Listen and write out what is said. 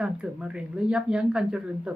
การเกิดมะเร็งและยับยั้งการเจริญเติบ